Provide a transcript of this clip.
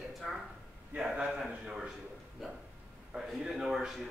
That time? Yeah, at that time, did you know where she lived? No. Right, and you didn't know where she